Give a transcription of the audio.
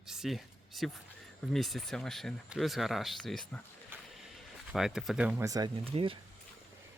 Всі вмістяться машини. Плюс гараж, звісно. Давайте подивимось задній двір.